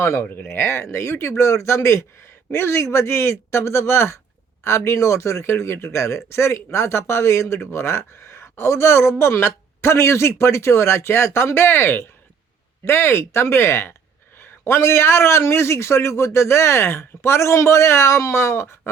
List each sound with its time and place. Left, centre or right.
0.0 s speech: left